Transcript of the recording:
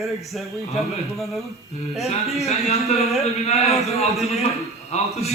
Gerekirse bu imkanları Abi, kullanalım. Sen yan tarafında bina yaptın, altını.